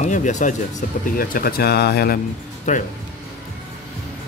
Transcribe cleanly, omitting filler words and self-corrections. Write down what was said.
Biasa aja, seperti kaca-kaca helm trail.